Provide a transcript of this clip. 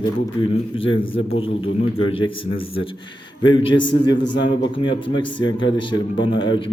Bu büyünün üzerinizde bozulduğunu göreceksinizdir. Ve ücretsiz yıldızname bakımı yaptırmak isteyen kardeşlerim bana Ercüment